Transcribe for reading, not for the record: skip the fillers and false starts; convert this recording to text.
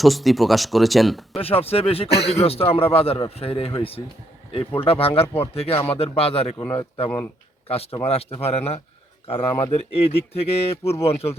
স্বস্তি প্রকাশ করেছেন। সবচেয়ে বেশি ক্ষতিগ্রস্ত আমরা বাজার ব্যবসায়ীরাই হয়েছি। এই পোলটা ভাঙার পর থেকে আমাদের বাজারে কোনো তেমন কাস্টমার আসতে পারে না, কারণ আমাদের এই দিক থেকে পূর্ব অঞ্চল।